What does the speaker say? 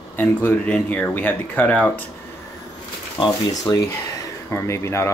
and glued it in here. We had to cut out, obviously, or maybe not.